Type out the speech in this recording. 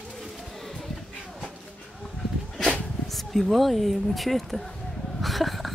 Співає йому, чуєте?